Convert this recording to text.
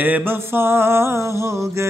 बेवफा हो गए।